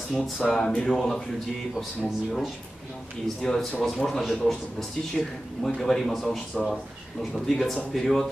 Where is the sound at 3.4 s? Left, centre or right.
Centre.